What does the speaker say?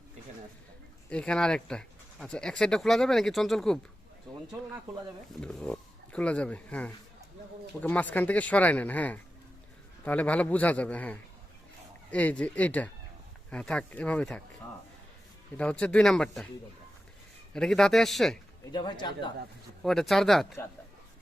এখানে আর একটা। আচ্ছা, এক সাইডটা খোলা যাবে নাকি চঞ্চল খুব? চঞ্চল না, খোলা যাবে। খোলা যাবে, হ্যাঁ। ওকে মাঝখান থেকে সরাই নেন, হ্যাঁ, তাহলে ভালো বোঝা যাবে। হ্যাঁ, এই যে এইটা, হ্যাঁ থাক, এভাবে থাক। এটা হচ্ছে দুই নাম্বারটা। এটা কি দাঁতে আসছে? এটা ভাই চার দাঁত। ও, এটা চার দাঁত। চার দাঁত।